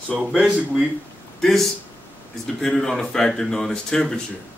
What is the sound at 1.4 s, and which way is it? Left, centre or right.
Speech, centre.